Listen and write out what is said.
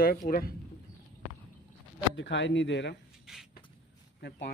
है पूरा दिखाई नहीं दे रहा। मैं।